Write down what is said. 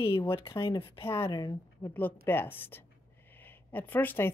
What kind of pattern would look best. At first I